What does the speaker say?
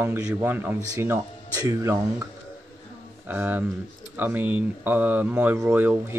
Long as you want, obviously not too long. I mean, my Royal, he